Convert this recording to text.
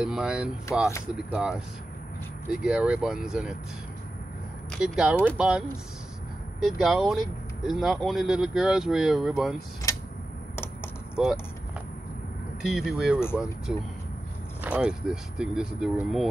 Mine faster because it got ribbons in it. It got ribbons. It got only, it's not only little girls wear ribbons, but TV wear ribbon too. What is this? I think this is the remote.